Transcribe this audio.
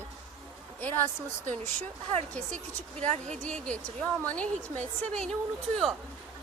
Erasmus dönüşü herkese küçük birer hediye getiriyor ama ne hikmetse beni unutuyor.